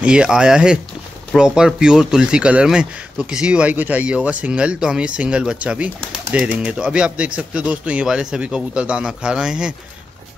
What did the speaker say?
ये आया है प्रॉपर प्योर तुलसी कलर में। तो किसी भी भाई को चाहिए होगा सिंगल तो हम ये सिंगल बच्चा भी दे देंगे। तो अभी आप देख सकते हो दोस्तों ये वाले सभी कबूतर दाना खा रहे हैं।